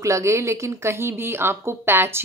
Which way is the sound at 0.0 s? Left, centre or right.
Right.